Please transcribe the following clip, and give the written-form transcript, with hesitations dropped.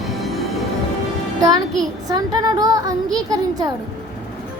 దానికి శంతనుడు అంగీకరించాడు.